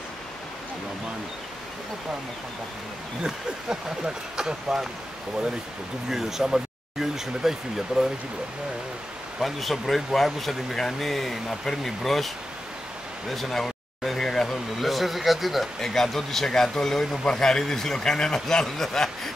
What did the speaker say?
Πάνω. Δεν θα πάμε σαν καθημερινά. Στο πάνω. Ακόμα δεν έχει. Πρωτού βγει ο ήλιος, άμα βγει ο ήλιος και μετά έχει φίδια, τώρα δεν έχει τίποτα. Πάντως το πρωί που άκουσα τη μηχανή να παίρνει μπρος, δεν στεναχωρέθηκα καθόλου. Λέω Δεν σε έρθει η καντίνα. 100% λέω είναι ο Παρχαρίδης, λέω κανένας άλλος δεν θα.